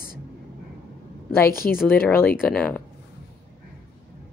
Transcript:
Like, he's literally gonna.